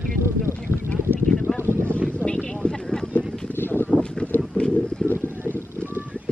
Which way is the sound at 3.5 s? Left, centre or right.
Left.